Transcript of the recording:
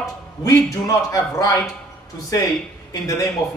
We do not have right to say in the name of